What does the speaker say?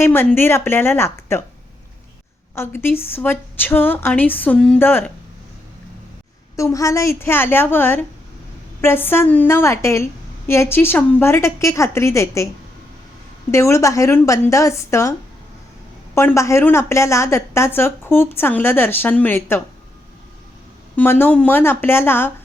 हे मंदिर आपल्याला लागतं. अगदी स्वच्छ आणि सुंदर. तुम्हाला इथे आल्यावर प्रसन्न वाटेल याची 100% खात्री देते. देऊळ बाहेरून बंद असतं, पण बाहेरून आपल्याला दत्ताचं खूप चांगलं दर्शन मिळतं. मनोमन आपल्याला.